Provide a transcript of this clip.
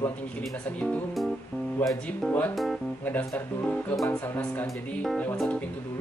Tinggi kedinasan itu wajib buat ngedaftar dulu ke Panselnas kan, jadi lewat satu pintu dulu.